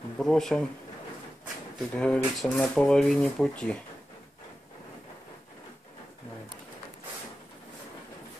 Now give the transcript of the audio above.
Бросим, как говорится, на половине пути.